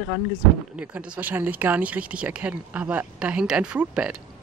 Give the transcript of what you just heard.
Rangezoomt und ihr könnt es wahrscheinlich gar nicht richtig erkennen, aber da hängt ein Fruitbat.